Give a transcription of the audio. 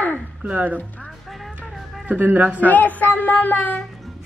Claro. Esto tendrá sal. Esa mamá.